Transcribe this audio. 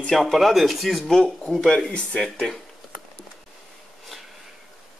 Iniziamo a parlare del Sisvo Cooper i7.